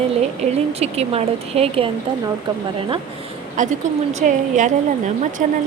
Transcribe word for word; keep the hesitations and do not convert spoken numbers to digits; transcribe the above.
ಮನೇಲಿ ಎಳ್ಳಿನ ಚಿಕ್ಕಿ ಮಾಡೋದು ಹೇಗೆ ಅಂತ ನೋಡ್ಕೊಂಬರೋಣ. ಅದಕ್ಕೂ ಮುಂಚೆ ಯಾರೆಲ್ಲ ನಮ್ಮ ಚಾನಲ್.